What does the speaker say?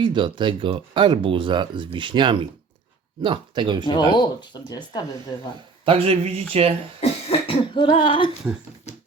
I do tego arbuza z wiśniami. No, tego już nie tak. O, 40 by była. Także widzicie, Hurra!